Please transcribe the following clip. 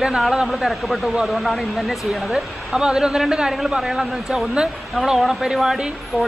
നാളെ നമ്മൾ തിരക്കപ്പെട്ടു പോകും, അതുകൊണ്ടാണ് ഇന്ന് തന്നെ ചെയ്യണത്. അപ്പോൾ അതിലൊന്ന് രണ്ട് കാര്യങ്ങൾ പറയാനുള്ളതെന്ന് വെച്ചാൽ, ഒന്ന്, നമ്മുടെ ഓണപ്പരിപാടി.